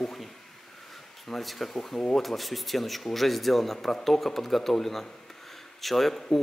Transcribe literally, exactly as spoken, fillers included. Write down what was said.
Кухни. Смотрите, как кухня. Вот во всю стеночку уже сделана, протока подготовлена. Человек.